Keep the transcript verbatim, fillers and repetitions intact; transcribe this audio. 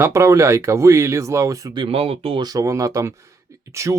Направляйка вилізла ось сюди. Мало того, що вона там.